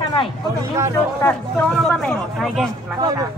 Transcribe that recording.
ない緊張した死闘の場面を再現しました。